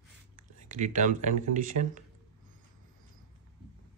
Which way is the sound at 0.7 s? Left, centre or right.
Right.